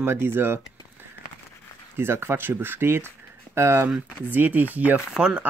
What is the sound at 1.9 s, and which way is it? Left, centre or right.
Speech, right.